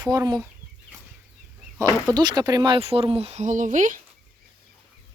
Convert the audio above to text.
Форму. Подушка приймає форму голови.